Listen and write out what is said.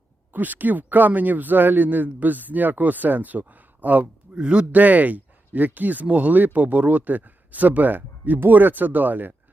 кусків каменів взагалі не без ніякого сенсу, а людей, які змогли побороти себе і борються далі.